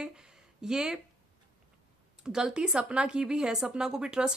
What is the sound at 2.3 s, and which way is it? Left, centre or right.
A woman's voice, centre.